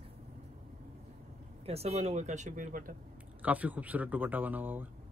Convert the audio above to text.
कैसा बना हुआ है काशिफ भाई दुपट्टा? काफ़ी खूबसूरत दुपट्टा बना हुआ है।